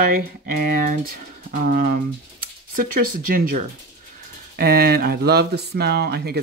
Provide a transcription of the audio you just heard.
And citrus ginger. And I love the smell. I think